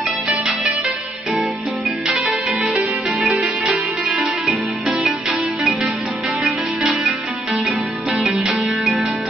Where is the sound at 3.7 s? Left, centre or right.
Right.